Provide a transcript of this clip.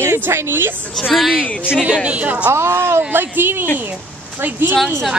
In Chinese? Trinidad. Oh, like Deanie. Like Deanie.